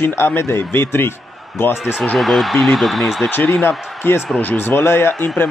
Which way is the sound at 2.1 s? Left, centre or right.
Centre.